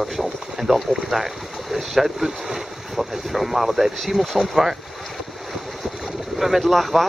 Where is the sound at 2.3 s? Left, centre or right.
Right.